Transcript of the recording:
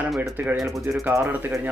എടുത്തു കഴിഞ്ഞാൽ, പുതിയൊരു കാർ എടുത്തു കഴിഞ്ഞാൽ.